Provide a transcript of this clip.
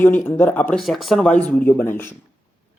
વિડીયોની અંદર આપણે section wise video બનાવીશું.